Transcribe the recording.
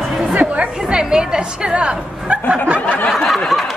Does it work? Because I made that shit up.